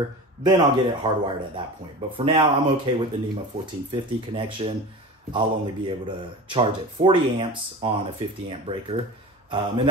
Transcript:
Then I'll get it hardwired at that point. But for now, I'm okay with the NEMA 14-50 connection. I'll only be able to charge at 40 amps on a 50 amp breaker. And